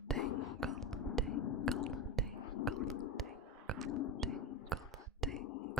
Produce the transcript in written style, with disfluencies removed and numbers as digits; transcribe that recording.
Tingle, tingle, tingle, tingle, tingle, tingle.